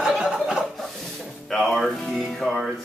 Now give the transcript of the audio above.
Our key cards.